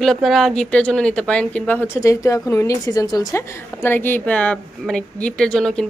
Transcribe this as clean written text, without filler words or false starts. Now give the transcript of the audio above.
এগুলো আপনারা গিফটের জন্য নিতে পারেন, কিংবা হচ্ছে যেহেতু এখন উইন্ডিং সিজন চলছে, আপনারা কি মানে গিফটের জন্য কিংবা।